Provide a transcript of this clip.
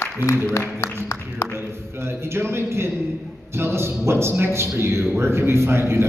We need to wrap things up here, but if you gentlemen can tell us what's next for you, where can we find you next?